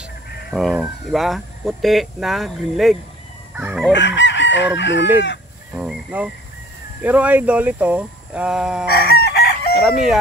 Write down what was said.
Oo. Di ba? Puti na green leg or blue leg, Oo. no? Pero idol ito, karamihan.